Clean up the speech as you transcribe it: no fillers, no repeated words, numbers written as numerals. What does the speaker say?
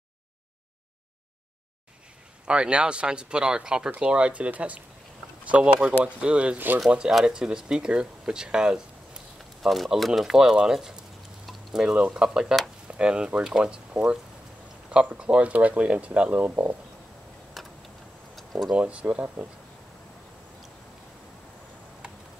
Alright, now it's time to put our copper chloride to the test. So what we're going to do is we're going to add it to this beaker, which has aluminum foil on it. Made a little cup like that, and we're going to pour copper chloride directly into that little bowl. We're going to see what happens.